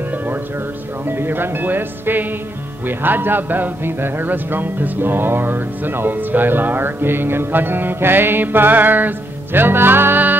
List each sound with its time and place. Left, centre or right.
1.0 s music: right